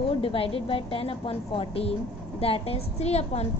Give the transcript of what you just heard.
Divided by 10 upon 14, that is 3 upon.